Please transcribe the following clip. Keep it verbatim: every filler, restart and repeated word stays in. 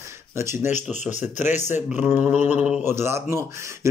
Znači nešto što se trese od radno.